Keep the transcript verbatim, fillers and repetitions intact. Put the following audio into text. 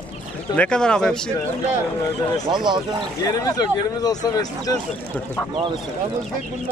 Ne kadar abi hepsi? Vallahi yerimiz yok. Yerimiz olsa besleyeceğiz de. Maalesef.